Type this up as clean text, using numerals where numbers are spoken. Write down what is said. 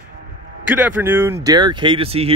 Good afternoon, Derek Haydocy here.